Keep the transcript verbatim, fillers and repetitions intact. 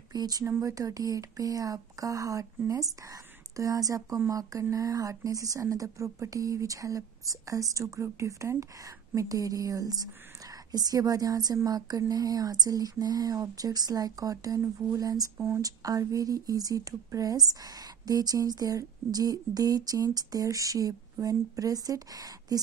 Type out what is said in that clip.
Page number thirty eight पे है आपका हार्डनेस। तो यहाँ से आपको मार्क करना है, hardness is another property which helps us to group different materials. इसके बाद यहाँ से मार्क करना है, यहाँ से लिखना है, objects like cotton, wool and sponge are very easy to press, they change their they change their shape when press it. This.